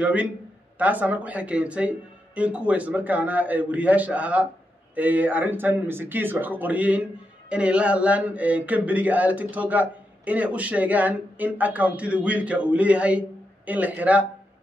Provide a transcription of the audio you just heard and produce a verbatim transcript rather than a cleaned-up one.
Jawaabin. Taasaa marka waxay keentay in kuwa isla markaana wariyaasha ahaa arrintan mise kiiska wax ka qoriyeen inay la hadlaan kambaniga aala TikToka, inay u sheegaan in accountida wiilka uu leeyahay in la xiraa.